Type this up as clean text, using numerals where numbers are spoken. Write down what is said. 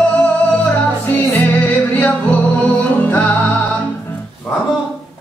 Ora si inebria volta. Mama?